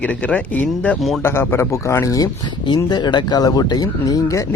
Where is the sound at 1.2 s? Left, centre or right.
Left.